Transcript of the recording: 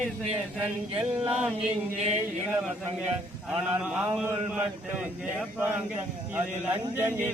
Station எல்லாம் இங்கே இலவசங்க. ஆனால் மாமூல் மட்டும் கேட்பாங்க, அது லஞ்சம்.